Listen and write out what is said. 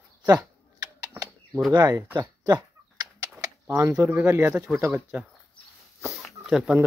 चल मुर्गा है, चल चल। 500 रुपये का लिया था छोटा बच्चा। चल 15।